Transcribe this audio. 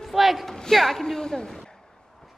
Flag. Here, I can do it with those.